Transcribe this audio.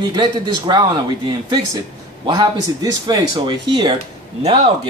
Neglected this ground and we didn't fix it. What happens is this face over here now